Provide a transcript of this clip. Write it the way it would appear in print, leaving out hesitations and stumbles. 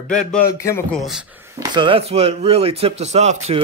Bed bug chemicals. So that's what really tipped us off to.